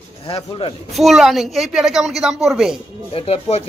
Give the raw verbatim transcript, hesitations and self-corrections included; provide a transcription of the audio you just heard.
হ্যাঁ, full running. Full running. এই পেয়ারটা কেমন কি দাম পড়বে? এটা।